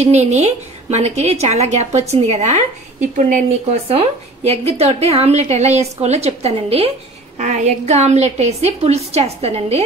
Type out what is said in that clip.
చిన్నీని మనకి చాలా గ్యాప్ వచ్చింది కదా, ఇప్పుడు నేను మీకోసం ఎగ్ తోటి ఆమ్లెట్ ఎలా వేసుకోవాలో చెప్తానండి. ఎగ్ ఆమ్లెట్ వేసి పులుసు చేస్తానండి.